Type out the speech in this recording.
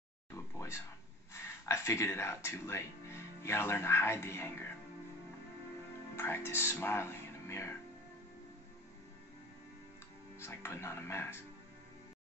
To a boys' home. I figured it out too late. You gotta learn to hide the anger and practice smiling in a mirror. It's like putting on a mask.